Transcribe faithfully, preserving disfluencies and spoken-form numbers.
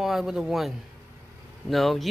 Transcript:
I would have won. No, you.